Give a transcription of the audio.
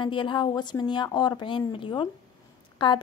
ديالها هو 48 مليون. قابل.